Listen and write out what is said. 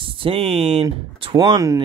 16, 20.